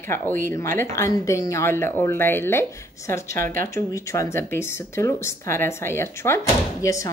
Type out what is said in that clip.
Oil ማለት አንደኛው አለ። ኦንላይን ላይ search አርጋችሁ which one the best ስትሉ star ያሳያችኋል። የሰው